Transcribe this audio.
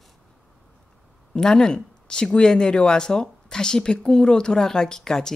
나는 지구에 내려와서 다시 백궁으로 돌아가기까지.